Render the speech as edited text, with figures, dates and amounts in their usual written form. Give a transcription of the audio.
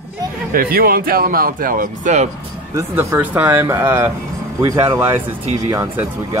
If you won't tell him, I'll tell him. So this is the first time we've had Elias's TV on since we got.